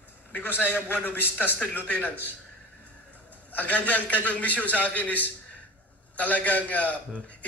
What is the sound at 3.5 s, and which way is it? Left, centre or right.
A man's voice, left.